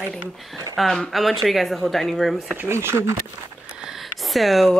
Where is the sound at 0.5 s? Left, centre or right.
Centre.